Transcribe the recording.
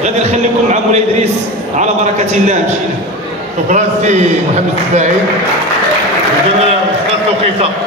غادي نخليكم مع مولاي إدريس على بركة الله. مشينا. شكرا سي محمد السباعي. إذا وصلت الوقيته.